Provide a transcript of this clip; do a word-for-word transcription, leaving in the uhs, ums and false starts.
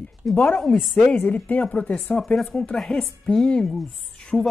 Embora o Mi seis ele tenha proteção apenas contra respingos, chuva.